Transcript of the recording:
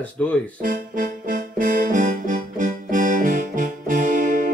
2.